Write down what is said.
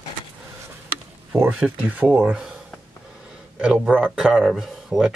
454 Edelbrock carb,